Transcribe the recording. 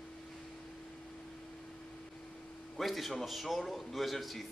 Questi sono solo due esercizi.